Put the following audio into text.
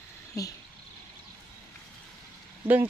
นี่ เบิ่ง